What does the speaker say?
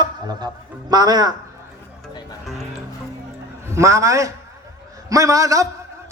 เอาละครับ มาไหมฮะ มาไหม ไม่มาครับ